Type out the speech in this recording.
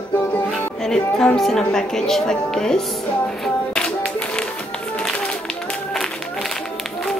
And it comes in a package like this.